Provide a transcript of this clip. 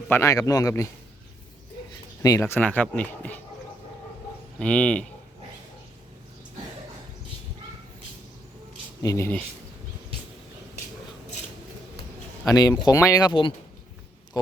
ปานอ้ายกับน้องครับนี่ นี่ลักษณะครับนี่นี่ นี่นี่นี่ อันนี้ของไม้นะครับผม